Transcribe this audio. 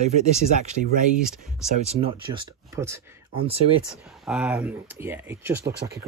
Over it. This is actually raised, so it's not just put onto it. Yeah, it just looks like a